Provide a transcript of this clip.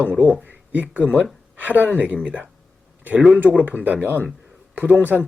으로 입금을 하라는 얘기입니다. 결론적으로 본다면 부동산